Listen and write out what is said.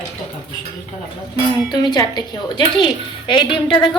তুমি চারটে খেও। জেঠি, এই ডিমটা দেখো।